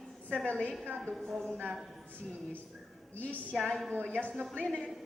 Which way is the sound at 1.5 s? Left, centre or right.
Left.